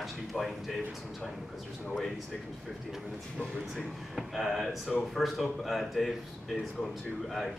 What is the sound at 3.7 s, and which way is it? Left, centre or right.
Speech, centre.